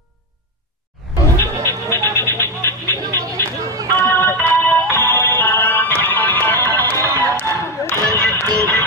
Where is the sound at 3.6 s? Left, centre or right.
Right.